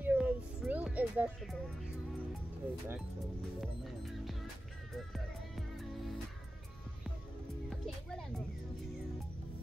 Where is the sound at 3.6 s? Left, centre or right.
Centre.